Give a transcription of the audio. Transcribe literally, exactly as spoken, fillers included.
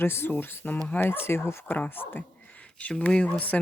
Ресурс, намагається його вкрасти, щоб ви його самі.